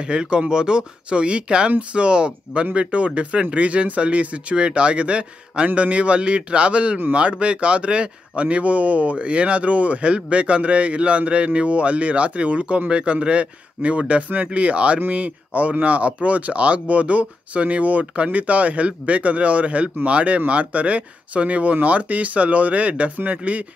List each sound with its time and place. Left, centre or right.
0.0 s speech: centre